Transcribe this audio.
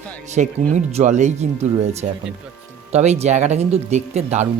সে কুমির জলেই কিন্তু রয়েছে এখন। তবে এই জায়গাটা কিন্তু দেখতে দারুণ।